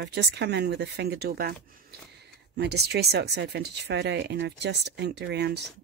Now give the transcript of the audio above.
I've just come in with a finger dauber, my Distress Oxide Vintage Photo, and I've just inked around